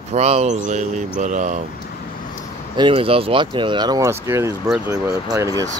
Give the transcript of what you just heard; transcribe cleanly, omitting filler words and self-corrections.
Problems lately, but anyways, I was walking earlier. I don't want to scare these birds away, but they're probably gonna get